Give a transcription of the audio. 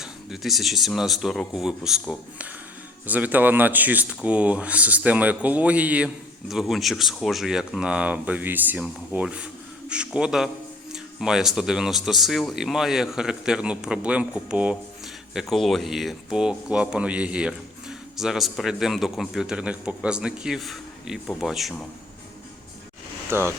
2017 року випуску. Завітала на чистку системи екології. Двигунчик схожий як на B8 Golf Шкода. Має 190 сил і має характерну проблемку по екології, по клапану ЄГР. Зараз перейдемо до комп'ютерних показників і побачимо. Так,